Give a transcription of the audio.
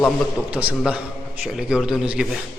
Sağlamlık noktasında şöyle gördüğünüz gibi.